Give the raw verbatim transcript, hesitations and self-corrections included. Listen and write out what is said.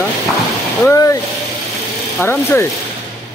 ओए आराम से।